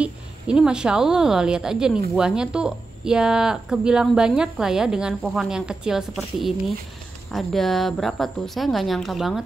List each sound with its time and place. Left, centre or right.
0.0 s a woman's voice: centre